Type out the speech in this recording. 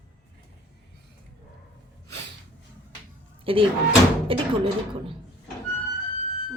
এদিকে খোলো, এদিক খোলো, এদিক খোলো।